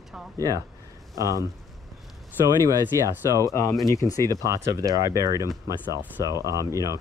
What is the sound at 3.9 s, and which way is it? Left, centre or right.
Speech, left.